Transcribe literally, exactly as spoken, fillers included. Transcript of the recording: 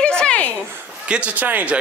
His chain. Get your change.